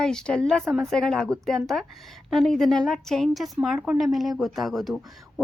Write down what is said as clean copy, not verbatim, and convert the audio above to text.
ಇಷ್ಟೆಲ್ಲ ಸಮಸ್ಯೆಗಳಾಗುತ್ತೆ ಅಂತ ನಾನು ಇದನ್ನೆಲ್ಲ ಚೇಂಜಸ್ ಮಾಡಿಕೊಂಡ ಮೇಲೆ ಗೊತ್ತಾಗೋದು.